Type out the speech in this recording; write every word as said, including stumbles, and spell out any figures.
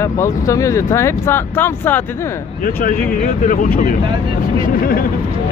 Balık tutamıyoruz ya. Tam, hep sa- tam saati değil mi? Ya çaycı geliyor, telefon çalıyor.